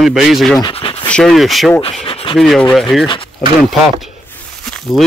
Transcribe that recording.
Honeybees are gonna show you a short video right here. I done popped the lid.